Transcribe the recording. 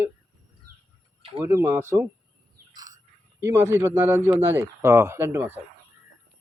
ഒരു മാസവും ഈ മാസം 24-ാം തീയതി വന്നാലേ 2 മാസമായി.